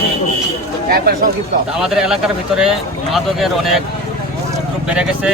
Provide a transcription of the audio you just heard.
আমাদের এলাকার ভিতরে মাদকের অনেক উপদ্রব বেড়ে গেছে।